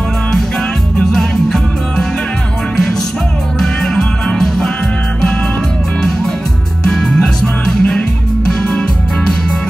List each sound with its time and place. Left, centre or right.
1.1 s music: centre
3.5 s music: centre
6.8 s music: centre